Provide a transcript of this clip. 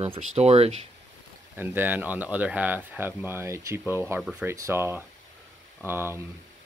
Room for storage. And then on the other half have my cheapo Harbor Freight saw.